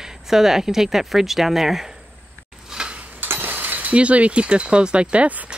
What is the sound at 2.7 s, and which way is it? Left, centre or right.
Tick-tock, centre.